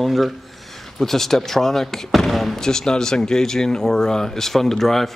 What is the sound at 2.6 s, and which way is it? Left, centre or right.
Speech, centre.